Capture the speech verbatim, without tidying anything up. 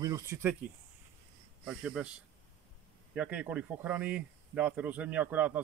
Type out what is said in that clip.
Minus třiceti. Takže bez jakékoliv ochrany dáte do země akorát na